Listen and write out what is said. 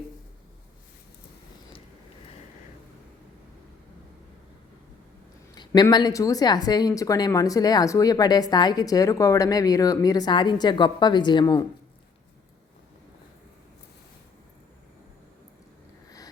మిమ్మల్ని చూసి అసహ్యించుకునే మనుషులే అసూయపడే స్థాయికి చేరుకోవడమే మీరు సాధించే గొప్ప విజయము.